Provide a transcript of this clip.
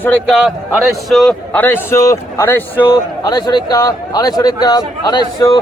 টাকা, 250, 250, 250, 250 টাকা, 250 টাকা, 250।